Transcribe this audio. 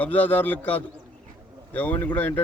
కబ్జాదారులకు కాదు, ఎవరిని కూడా.